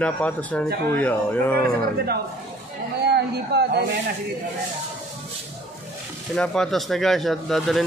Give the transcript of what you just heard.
Pinapatas na ni Kuya. O, yun. Mamaya, hindi pa. Mamaya na, sige. Mamaya na. Pinapatas na guys at dadalhin.